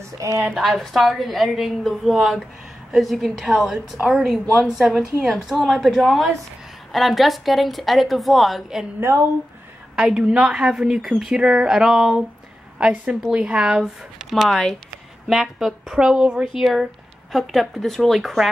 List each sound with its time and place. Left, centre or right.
0.2 s a woman's voice: right
0.6 s a woman's voice: centre
10.1 s a woman's voice: right; by 12.2 s centre
12.7 s a woman's voice: right
14.1 s a woman's voice: centre
17.3 s a woman's voice: centre